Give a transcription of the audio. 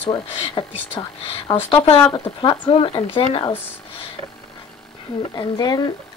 At this time, I'll stop it up at the platform, and then.